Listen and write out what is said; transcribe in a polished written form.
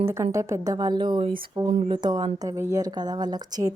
ఎందుకంటే పెద్దవాళ్ళు ఈ స్పూన్లతో అంత వెయ్యరు కదా, వాళ్ళకి చేతి.